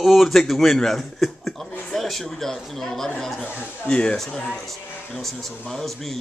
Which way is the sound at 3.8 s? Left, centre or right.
Centre.